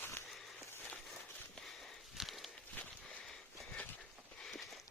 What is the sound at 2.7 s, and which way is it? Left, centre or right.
Sniff, left.